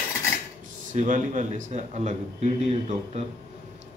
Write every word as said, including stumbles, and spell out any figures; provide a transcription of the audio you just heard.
शिवाली वाले से अलग B D S doctor.